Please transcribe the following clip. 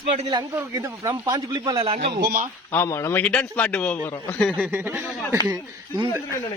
அங்க ஒரு இந்த நம்ம பாஞ்சு குளிப்பல அங்க போமா. ஆமா, நம்ம ஹிடன் ஸ்பாட் போக போறோம்.